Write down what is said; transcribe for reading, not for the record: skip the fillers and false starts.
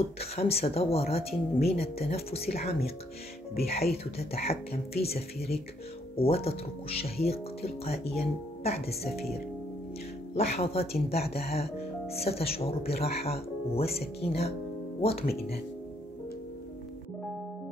5 دورات من التنفس العميق بحيث تتحكم في زفيرك وتترك الشهيق تلقائيا بعد الزفير. لحظات بعدها ستشعر براحة وسكينة واطمئنان.